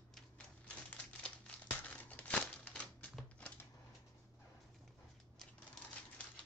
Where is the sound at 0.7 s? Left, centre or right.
Centre.